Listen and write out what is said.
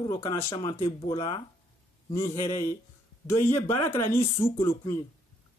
Kana caman tɛ bɔla ni hɛrɛ ye. Donc i ye baara kɛla ni su kolokun ye.